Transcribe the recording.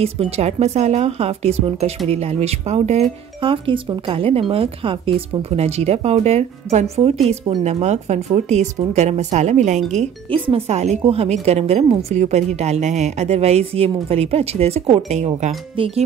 Teaspoon chaat masala, half teaspoon Kashmiri लाल मिर्च powder, half teaspoon काला नमक, हाफ टी स्पून भुना जीरा powder, 1/4 teaspoon नमक, 1/4 टीस्पून गरम मसाला मिलाएंगे। इस मसाले को हमें गरम गरम मूंगफलियों पर ही डालना है, अदरवाइज ये मूंगफली पर अच्छी तरह से कोट नहीं होगा। देखिए।